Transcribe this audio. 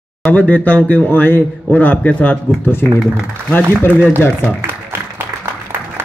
दावत देता हूँ कि वो आएँ और आपके साथ गुफ्तो शनीद हों। हाजी परवेज़ जट साहब।